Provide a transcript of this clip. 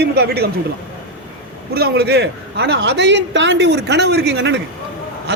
திமுக வீட்டுக்கு அனுப்பிச்சு விடலாம். புரியுதா உங்களுக்கு? ஆனா அதையும் தாண்டி ஒரு கனவு இருக்கு எங்க அண்ணனுக்கு.